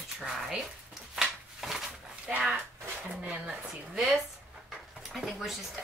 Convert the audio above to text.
Try that. And then let's see, this I think was just